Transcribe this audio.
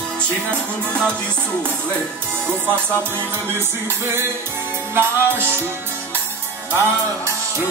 Cine cununa din suflet, cu fața plină de zâmbet, nașul, nașul.